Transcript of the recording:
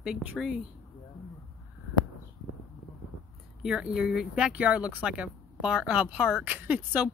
Big tree. Yeah. Your backyard looks like a park. It's so